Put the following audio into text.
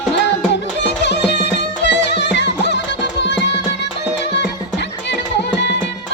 మా గునుగు పూల నవ్వులారా, మోదుగ పూల వనములారా, తంగెడు పూల.